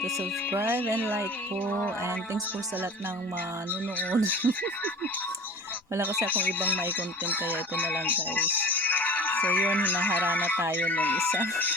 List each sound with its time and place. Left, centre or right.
0.5 s speech: right
3.9 s speech: left
6.3 s speech: left